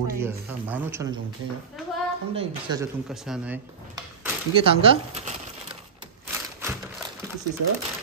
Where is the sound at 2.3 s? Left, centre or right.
Centre.